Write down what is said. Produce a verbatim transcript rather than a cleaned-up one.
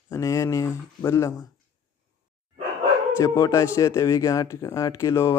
અને એની બદલામાં જે પોટાશ છે તે વીઘે આઠ આઠ કિલો.